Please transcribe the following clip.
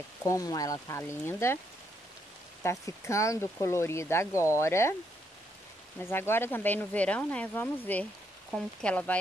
Como ela tá linda. Tá ficando colorida agora. Mas agora também no verão, né? Vamos ver como que ela vai.